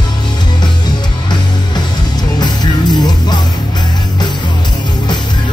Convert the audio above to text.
Told you about a man.